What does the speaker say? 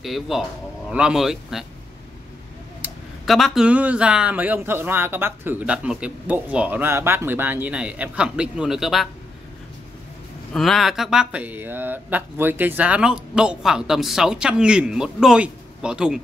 Cái vỏ loa mới đấy. Các bác cứ ra mấy ông thợ loa, các bác thử đặt một cái bộ vỏ loa bass 13 như này, em khẳng định luôn với các bác là các bác phải đặt với cái giá nó độ khoảng tầm 600.000 một đôi vỏ thùng.